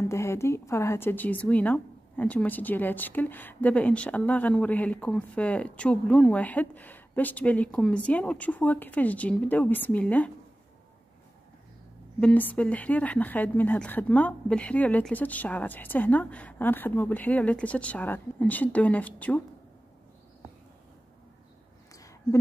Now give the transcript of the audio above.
هذه فراها تجي زوينة، هانتوما تجي على هذا الشكل. دابا ان شاء الله غنوريها لكم في توب لون واحد باش تبان لكم مزيان وتشوفوها كيفاش تجي. نبداو بسم الله. بالنسبة للحرير حنا خادمين هاد الخدمة بالحرير على ثلاثة الشعرات، حتى هنا غنخدموا بالحرير على ثلاثة الشعرات. نشدو هنا في الثوب.